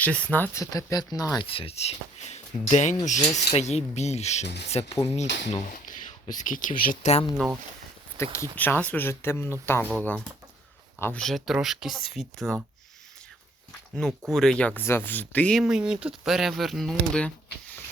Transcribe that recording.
16:15. День уже стає більшим, це помітно. Оскільки вже темно, в такий час вже темнота була, а вже трошки світло. Ну, кури, як завжди, мені тут перевернули.